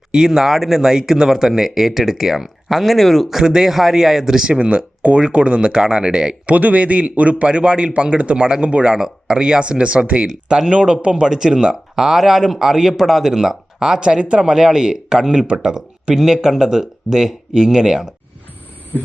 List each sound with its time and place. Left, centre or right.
0.1 s speech: centre
3.2 s speech: centre
4.4 s speech: right
6.4 s a man's voice: right
9.0 s speech: centre; by 10.2 s right
10.2 s speech: centre
10.7 s speech: right
14.0 s speech: right